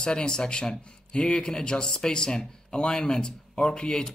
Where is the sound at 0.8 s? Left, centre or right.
Left.